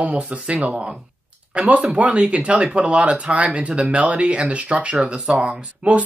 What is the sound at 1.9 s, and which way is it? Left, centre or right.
Speech, right.